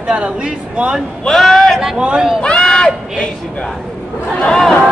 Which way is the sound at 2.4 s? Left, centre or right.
Centre.